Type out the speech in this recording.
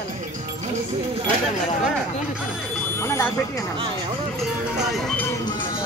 అది పెట్టి.